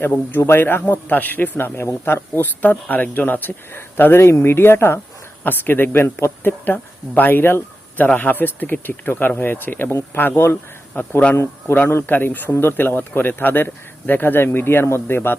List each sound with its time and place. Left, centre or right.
0.3 s speech: left
12.0 s speech: left